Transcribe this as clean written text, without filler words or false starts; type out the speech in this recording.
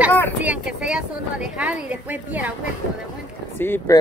Sí, aunque sea solo a dejar y después viera vuelto de vuelta. Sí, pero.